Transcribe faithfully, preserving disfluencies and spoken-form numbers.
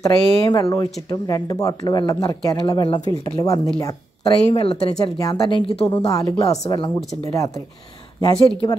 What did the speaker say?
ഇത്രയും വെള്ളം ഒഴിച്ചിട്ടും രണ്ട് ബോട്ടിൽ വെള്ളം നിറയ്ക്കാനുള്ള വെള്ളം ഫിൽറ്ററിൽ വന്നില്ല. അത്രയും വെള്ളത്തിന് ചിലവ്. ഞാൻ തന്നെ എനിക്ക് തോന്നുന്നു നാല് ഗ്ലാസ് വെള്ളം കുടിച്ചിട്ടുണ്ട് രാത്രി. ഞാൻ ശരിക്കും പറഞ്ഞാൽ.